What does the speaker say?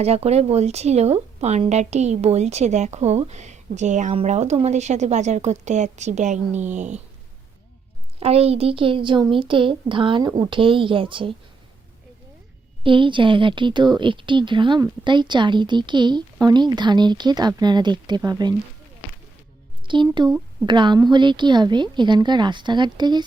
মজা করে বলছিল, পান্ডাটি বলছে দেখো যে আমরাও তোমাদের সাথে বাজার করতে যাচ্ছি ব্যাগ নিয়ে। আর এইদিকে জমিতে ধান উঠেই গেছে। এই জায়গাটি তো একটি গ্রাম, তাই চারিদিকেই অনেক ধানের ক্ষেত আপনারা দেখতে পাবেন। কিন্তু গ্রাম হলে কি হবে, এখানকার রাস্তাঘাট থেকে।